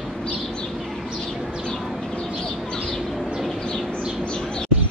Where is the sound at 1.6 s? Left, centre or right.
Left.